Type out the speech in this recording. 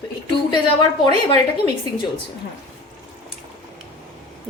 তো একটু ফুটে যাওয়ার পরে এবার এটাকে মিক্সিং চলছে। হ্যাঁ।